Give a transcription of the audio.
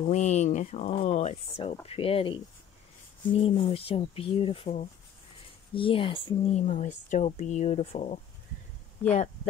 Wing. Oh, it's so pretty. Nemo is so beautiful. Yes, Nemo is so beautiful. Yep.